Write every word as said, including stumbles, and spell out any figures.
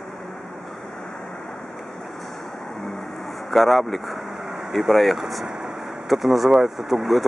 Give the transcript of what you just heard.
Кораблик и проехаться. Кто-то называет эту, эту